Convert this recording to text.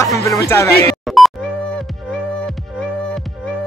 بالمتابعين.